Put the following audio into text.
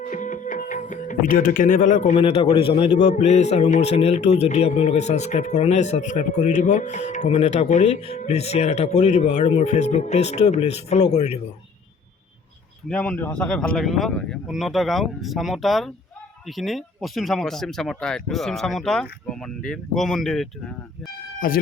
ভিডিঅ'টো কেনে পালে কমেণ্ট এটা কৰি জনাই দিব প্লিজ। আৰু মোৰ চেনেলটো যদি আপোনালোকে ছাবস্ক্ৰাইব কৰা নাই, ছাবস্ক্ৰাইব কৰি দিব, কমেণ্ট এটা কৰি প্লিজ শ্বেয়াৰ এটা কৰি দিব আৰু মোৰ ফেচবুক পেজটো প্লিজ ফ'ল' কৰি দিব। ধুনীয়া মন্দিৰ, সঁচাকৈ ভাল লাগিল ন? উন্নত গাঁও চামতাৰ এইখিনি পশ্চিম চামতা। পশ্চিম চামতা এইটো। পশ্চিম চামতা। এইটো গো মন্দিৰ। গো মন্দিৰ এইটো। আজি।